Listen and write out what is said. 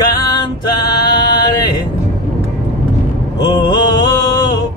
Cantare. Oh.